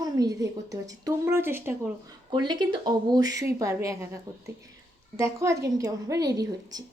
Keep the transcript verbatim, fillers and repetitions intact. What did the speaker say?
আমি নিজে থেকে করতে পারছি। তোমরাও চেষ্টা করো, করলে কিন্তু অবশ্যই পারবে একা একা করতে। দেখো আজকে আমি কেমনভাবে রেডি হচ্ছি।